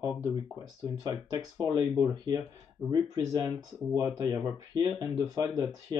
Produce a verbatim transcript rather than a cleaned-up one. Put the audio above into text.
of the request. So in fact, text for label here represent what I have up here, and the fact that here